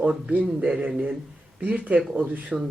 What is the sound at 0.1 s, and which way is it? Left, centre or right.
Speech, centre.